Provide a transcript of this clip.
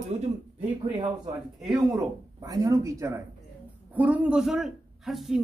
요즘 베이커리 하우스 아주 대형으로 많이 하는 게 있잖아요. 그런 것을 할 수 있는.